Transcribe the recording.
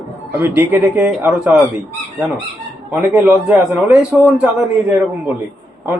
আমি ডেকে ডেকে আরো চাঁদা দিই, জানো। অনেকে লজ্জায় আসে না, বলে এই শোন চাঁদা নিয়ে যায়, এরকম বলি। আমার।